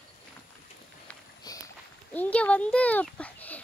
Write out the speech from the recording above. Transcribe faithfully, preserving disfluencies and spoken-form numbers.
இங்கே வந்து.